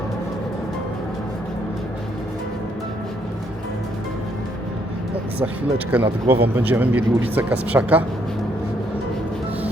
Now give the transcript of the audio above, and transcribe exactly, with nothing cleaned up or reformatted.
No, za chwileczkę nad głową będziemy mieli ulicę Kasprzaka.